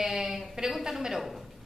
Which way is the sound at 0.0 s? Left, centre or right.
Centre.